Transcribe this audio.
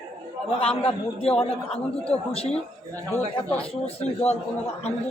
এবং আমরা ভোট দিয়ে অনেক আনন্দিত, খুশি। ভোট এত সুশৃঙ্খল কোনো আনন্দ।